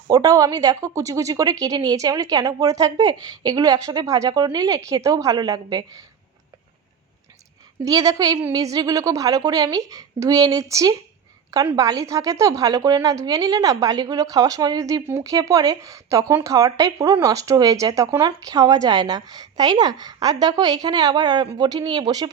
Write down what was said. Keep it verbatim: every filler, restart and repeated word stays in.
ওটাও আমি দেখো কুচি কুচি করে কেটে নিয়েছি। আমি বলি কেন পড়ে থাকবে, এগুলো একসাথে ভাজা করে নিলে খেতেও ভালো লাগবে। দিয়ে দেখো এই মিজরিগুলোকে ভালো করে আমি ধুয়ে নিচ্ছি, কারণ বালি থাকে তো, ভালো করে না ধুয়ে নিলে না বালিগুলো খাওয়ার সময় যদি মুখে পড়ে তখন খাবারটাই পুরো নষ্ট হয়ে যায়, তখন আর খাওয়া যায় না, তাই না? আর দেখো এখানে আবার বটি নিয়ে বসে।